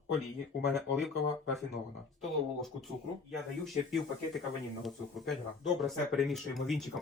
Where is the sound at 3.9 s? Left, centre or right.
Centre.